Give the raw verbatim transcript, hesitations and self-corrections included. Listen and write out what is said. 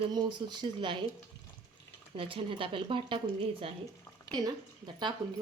मऊसूद शिजला आहे. आता छान ह्यात आपल्याला भात टाकून घ्यायचा आहे ते ना, आता टाकून घेऊ.